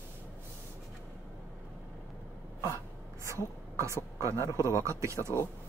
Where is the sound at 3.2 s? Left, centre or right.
Right.